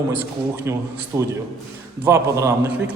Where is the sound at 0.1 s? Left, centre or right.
Centre.